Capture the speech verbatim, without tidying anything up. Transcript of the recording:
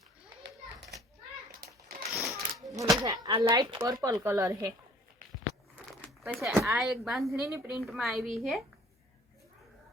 પછી આ light purple colour છે. પછી આ એક બાંધણીની પ્રિન્ટમાં આવી છે.